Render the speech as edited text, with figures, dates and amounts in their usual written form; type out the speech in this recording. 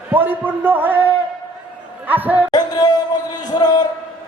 পরিপূর্ণ হয়ে আসে। কেন্দ্রীয় মজলিস শুরার।